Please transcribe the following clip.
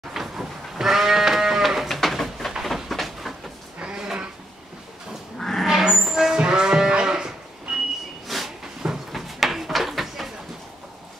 168. 168317.